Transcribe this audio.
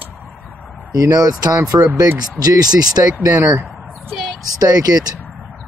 You know it's time for a big juicy steak dinner. Steak. Steak it.